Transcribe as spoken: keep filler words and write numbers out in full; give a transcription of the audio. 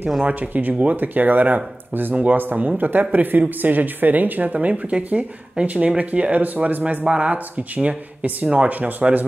Tem um notch aqui de gota que a galera às vezes não gosta muito, até prefiro que seja diferente, né, também, porque aqui a gente lembra que eram os celulares mais baratos que tinha esse notch, né, os celulares.